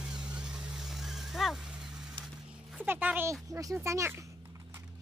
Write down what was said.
Wow! Super tare! Mașinuța mea!